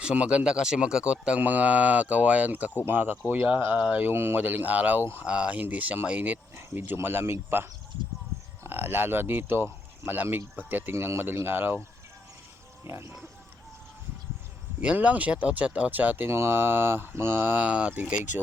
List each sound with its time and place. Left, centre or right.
0.0 s speech: centre
6.6 s speech: right
8.3 s a sound: right
8.6 s speech: right
10.9 s speech: right
14.8 s speech: centre
17.7 s speech: centre